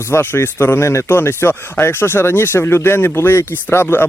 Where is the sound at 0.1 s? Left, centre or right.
Left.